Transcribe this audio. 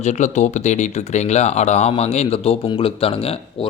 பட்ஜெட்டில் தோப்பு தேடிட்டு இருக்கிறீங்களா? அட ஆமாங்க, இந்த தோப்பு உங்களுக்கு தானுங்க. ஒரு